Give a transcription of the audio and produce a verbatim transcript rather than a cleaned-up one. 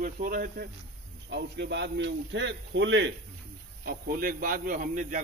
सो रहे थे और उसके बाद में उठे, खोले और खोले के बाद में हमने।